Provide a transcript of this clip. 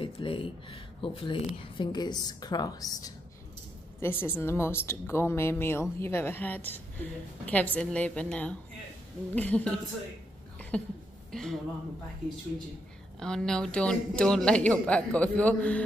Smoothly, hopefully, fingers crossed. This isn't the most gourmet meal you've ever had. Yeah. Kev's in labour now. Yeah. My back is twinging. Oh no, don't let your back go. If you're